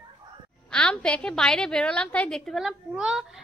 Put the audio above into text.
আম পেকে বাইরে বেরোলাম, তাই দেখতে পেলাম পুরো।